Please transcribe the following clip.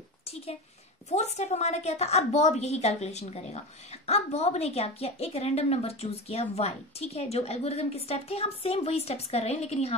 ठीक है। Fourth step हमारा क्या था, अब बॉब यही कैलकुलेशन करेगा। अब बॉब ने क्या किया, एक random number choose किया y, ठीक है। जो एल्गोरिथम के स्टेप थे हम सेम वही स्टेप्स कर रहे हैं, लेकिन यहाँ।